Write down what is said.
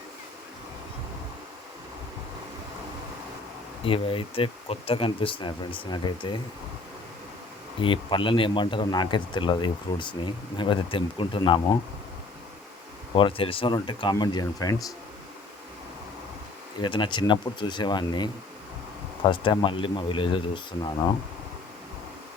ఇవైతే కొత్తగా కనిపిస్తున్నాయి ఫ్రెండ్స్ నాకైతే. ఈ పళ్ళని ఏమంటారో నాకైతే తెలియదు. ఈ ఫ్రూట్స్ని మేమైతే తెంపుకుంటున్నాము. ఎవరు తెలిసిన వాళ్ళు ఉంటే కామెంట్ చేయండి ఫ్రెండ్స్. ఇవైతే నా చిన్నప్పుడు చూసేవాడిని, ఫస్ట్ టైం మళ్ళీ మా విలేజ్లో చూస్తున్నాను.